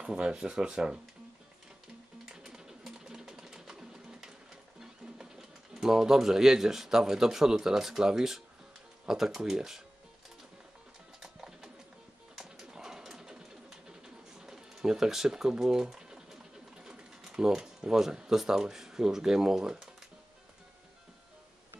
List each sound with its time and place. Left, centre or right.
0.0 s speech: centre
2.2 s music: centre
2.9 s a sound: centre
4.7 s speech: centre
11.1 s music: centre
12.4 s pigeon: centre